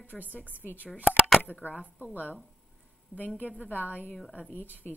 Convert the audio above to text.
Characteristics features of the graph below, then give the value of each feature.